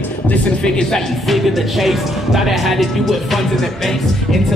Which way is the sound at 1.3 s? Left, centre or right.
Centre.